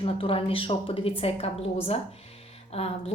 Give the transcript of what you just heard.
Натуральний шовк, подивіться, яка блуза.